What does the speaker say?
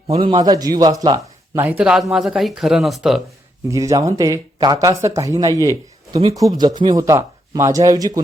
म्हणून माझा जीव वाचला, नाहीतर आज माझं काही खरं नसतं. गिरिजा म्हणते, काका, असं काही नाहीये, तुम्ही खूप जखमी होता, माझ्याऐवजी.